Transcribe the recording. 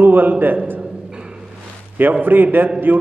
Cruel death. Every death due